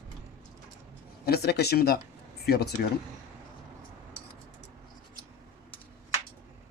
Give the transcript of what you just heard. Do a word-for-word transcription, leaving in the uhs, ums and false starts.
Ara sıra kaşığımı da suya batırıyorum.